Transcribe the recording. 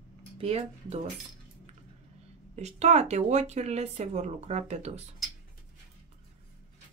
Pe dos. Deci toate ochiurile se vor lucra pe dos.